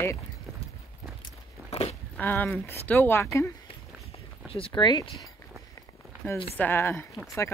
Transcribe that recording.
Still walking, which is great. Looks like